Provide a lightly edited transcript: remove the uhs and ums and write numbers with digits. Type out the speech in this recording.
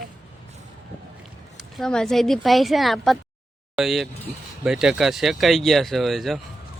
તમારા જયદીપભાઈ છે ને આ એક બટાકા શેકાઈ ગયા છે હવે જો.